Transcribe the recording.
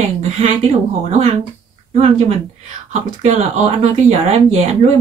2 tiếng đồng hồ nấu ăn cho mình. Hoặc là kêu là: "Ô anh ơi, cái giờ đó em về anh rước em.